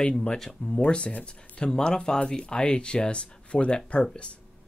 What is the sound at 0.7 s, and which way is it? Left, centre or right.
Speech, left.